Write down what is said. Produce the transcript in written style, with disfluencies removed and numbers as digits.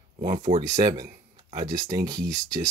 147. I just think he's just